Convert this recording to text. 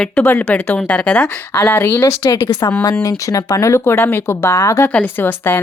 పెట్టుబడులు పెడుతూ ఉంటారు కదా, అలా రియల్ ఎస్టేట్కి సంబంధించిన పనులు కూడా మీకు బాగా కలిసి వస్తాయి.